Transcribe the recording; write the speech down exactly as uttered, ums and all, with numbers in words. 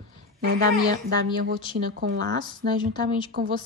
né, da minha, da minha rotina com laços, né, juntamente com vocês.